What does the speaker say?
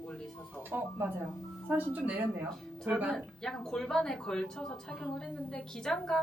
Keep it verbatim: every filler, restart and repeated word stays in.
올리셔서 어, 맞아요. 사실 좀 내렸네요. 저는 약간 골반에 걸쳐서 착용을 했는데 기장감.